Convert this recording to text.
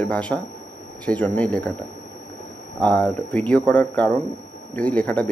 ভাষা, সেই জন্যই লেখাটা। আর ভিডিও করার কারণ, যদি লেখাটা।